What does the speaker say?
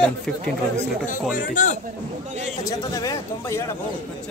15 rupees rate quality.